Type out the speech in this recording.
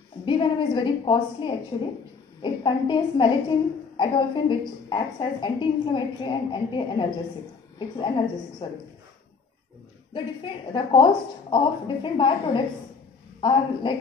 Bee venom is very costly actually. It contains melittin, adolphin, which acts as anti-inflammatory and anti-analgesic. It's analgesic, sorry. The cost of different byproducts are like